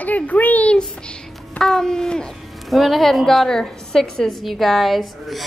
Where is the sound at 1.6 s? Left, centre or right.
Centre.